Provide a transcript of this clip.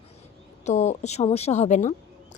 তো সমস্যা হবে না।